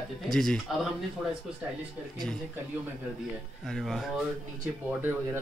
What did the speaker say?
जी जी। अब हमने थोड़ा इसको स्टाइलिश करके हमने कलियों में कर दिया है। अरे वाह। और नीचे बॉर्डर वगैरह।